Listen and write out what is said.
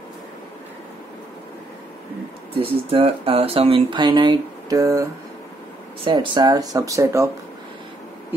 This is the some infinite sets are subset of.